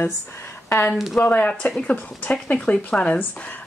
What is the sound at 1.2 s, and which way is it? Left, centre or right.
Speech, left.